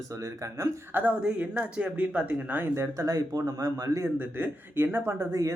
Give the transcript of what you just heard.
சொல்லியிருக்காங்க. அதாவது என்னாச்சு அப்படின்னு பார்த்தீங்கன்னா, இந்த இடத்துல இப்போ நம்ம மல்லி இருந்துட்டு என்ன பண்றது?